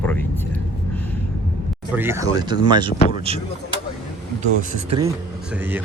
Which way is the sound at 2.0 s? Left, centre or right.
Centre.